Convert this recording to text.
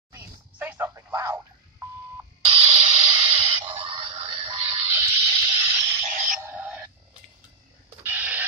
Beep. Say something loud.